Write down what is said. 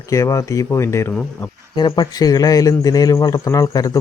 ഭാഗത്തേക്ക് പോയിട്ടായിരുന്നു. ഇങ്ങനെ പക്ഷികളായാലും എന്തിനായാലും വളർത്തുന്ന ആൾക്കാരത്ത്.